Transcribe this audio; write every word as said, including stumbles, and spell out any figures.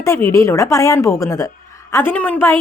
വീഡിയോയിലൂടെ പറയാൻ പോകുന്നത്. അതിനു മുൻപായി.